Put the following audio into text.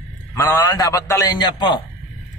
మనం అలాంటి అబద్ధాలు ఏం చెప్పం.